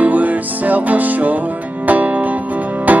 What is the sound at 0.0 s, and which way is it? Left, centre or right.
Music, right.